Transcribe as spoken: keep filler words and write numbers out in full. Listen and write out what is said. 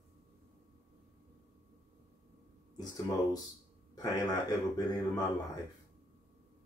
It's the most pain I ever been in in my life.